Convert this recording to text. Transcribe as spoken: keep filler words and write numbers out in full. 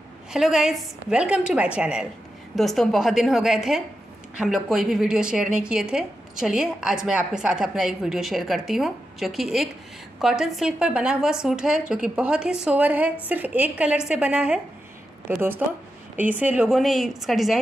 Hello guys, welcome to my channel. दोस्तों, बहुत दिन हो गए थे हम लोग कोई भी वीडियो शेयर नहीं किए थे। चलिए आज मैं आपके साथ अपना एक वीडियो शेयर करती हूँ जो कि एक कॉटन सिल्क पर बना हुआ सूट है, जो कि बहुत ही सोवर है, सिर्फ एक कलर से बना है। तो दोस्तों, इसे लोगों ने इसका डिज़ाइन।